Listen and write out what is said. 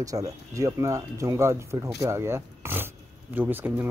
चल है जी, अपना जोंगा फिट होके आ गया है, जो भी इसके इंजन।